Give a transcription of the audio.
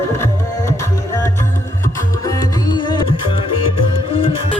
तेरा।